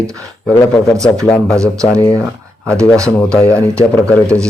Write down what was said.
वेगळ्या प्रकारचा प्लान भाजपचा आणि अधिवासन होत आहे आणि त्या प्रकारे त्यांची.